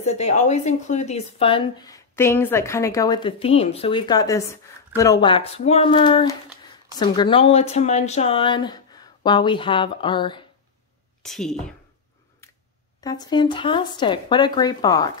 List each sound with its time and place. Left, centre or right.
0.0 s speech: left
11.2 s speech: centre
13.0 s speech: centre